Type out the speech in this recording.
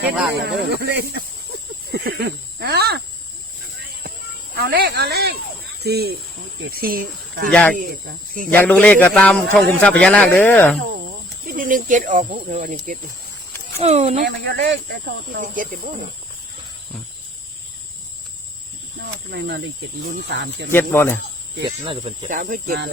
ข้างล่างนะเด้อ เอาเลข เอาเลข 4 4 อยากดูเลขก็ตามช่องขุมทรัพย์พญานาคเด้อ ที่ 17 ออกปุ๊บเธอ 17 เออเนาะ แม่มาเยอะเลขแต่โทร ที่ 7 เดี๋ยวปุ๊บ โน่ ทำไมมาเลข 7 ลุ้น 3 7 บ่เนี่ย 7 น่าจะเป็น 7 3 ให้ 7